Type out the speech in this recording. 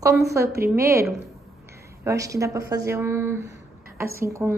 Como foi o primeiro, eu acho que dá pra fazer um, assim, com